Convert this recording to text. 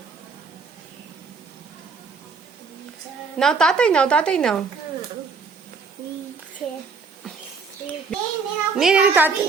নাও, তাড়াতাড়ি নাও, তাড়াতাড়ি নাও। নে নে, তাড়াতাড়ি।